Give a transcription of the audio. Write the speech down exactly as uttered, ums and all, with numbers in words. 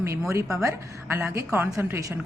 Memory power అలాగే concentration.